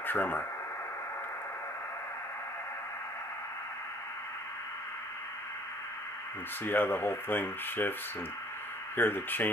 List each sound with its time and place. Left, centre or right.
0.0 s speech: left
6.6 s speech: left
8.9 s speech: left